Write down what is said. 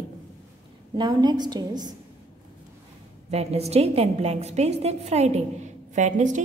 Now next is Wednesday, then blank space, then Friday. Wednesday.